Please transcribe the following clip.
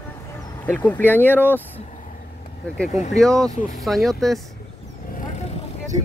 El cumpleañeros, el que cumplió sus añotes.